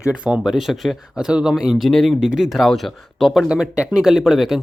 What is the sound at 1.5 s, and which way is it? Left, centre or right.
Speech, centre.